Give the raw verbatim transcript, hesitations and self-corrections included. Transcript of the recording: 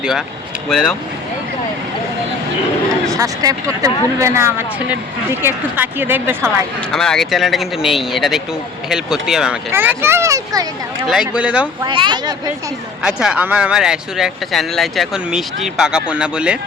দিও, হ্যাঁ বলে দাও। সাবস্ক্রাইব করতে ভুলবে না, আমার ছেলের দিকে একটু তাকিয়ে দেখবে সবাই। আমার আগের চ্যানেলটা কিন্তু নেই, এটাতে একটু হেল্প করতেই হবে আমাকে। আমাকেও হেল্প করে দাও। লাইক বলে দাও। কয়েক হাজার হয়েছিল। আচ্ছা, আমার আমার অ্যাসুর একটা চ্যানেল আছে এখন, মিষ্টির পাকা পোনা বলে।